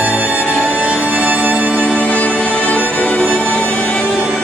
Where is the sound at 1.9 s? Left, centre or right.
Left.